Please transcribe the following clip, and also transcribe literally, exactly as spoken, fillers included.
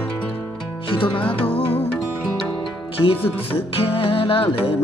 人など傷つけられ。